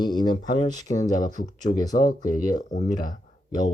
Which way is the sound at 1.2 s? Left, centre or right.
Left.